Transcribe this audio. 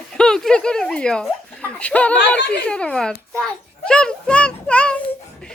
করে দিও। সরবার কি সরবার? সর সর সর।